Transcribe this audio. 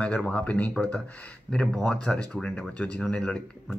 अगर वहाँ पे नहीं पढ़ता, मेरे बहुत सारे स्टूडेंट हैं बच्चों जिन्होंने लड़के।